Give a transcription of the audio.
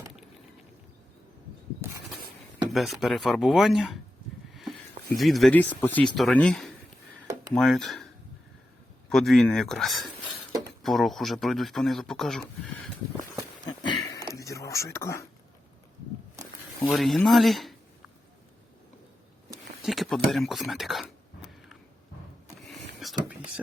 Без перефарбування. Дві двері по цій стороні мають подвійний окрас. Порог уже пройдусь понизу, покажу. Відірвав швидко. В оригіналі. Тільки по дверям косметика. 150.